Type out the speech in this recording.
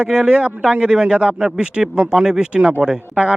কিনে নিয়ে আপনি টাঙিয়ে দিবেন যাতে আপনার বৃষ্টি পানি বৃষ্টি না পড়ে। টাকা।